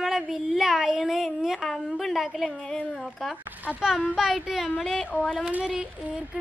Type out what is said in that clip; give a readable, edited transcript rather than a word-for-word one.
നമ്മളെ വില്ലായണ്. ഇനി അമ്പ് ഉണ്ടാക്കൽ എങ്ങനെയെന്ന് നോക്കാം. അപ്പൊ അമ്പായിട്ട് നമ്മൾ ഓലമെന്നൊരു ഈർക്ക്.